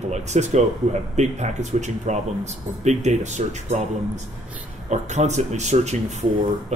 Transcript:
Like Cisco, who have big packet switching problems or big data search problems, are constantly searching for